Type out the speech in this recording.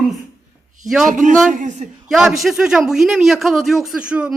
Ya Çekilin bunlar sevgilisi. Ya bir şey söyleyeceğim. Bu yine mi yakaladı yoksa şu